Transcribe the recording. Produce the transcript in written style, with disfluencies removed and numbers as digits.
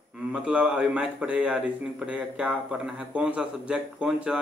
मतलब अभी मैथ पढ़े या रीजनिंग पढ़े या क्या पढ़ना है, कौन सा सब्जेक्ट कौन सा।